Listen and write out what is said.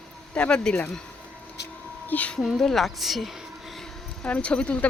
তারপর দিলাম। কি সুন্দর লাগছে। আর আমি ছবি তুলতে।